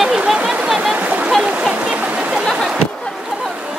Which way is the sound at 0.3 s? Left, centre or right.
Centre.